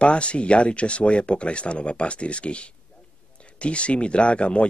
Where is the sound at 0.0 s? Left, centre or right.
Left.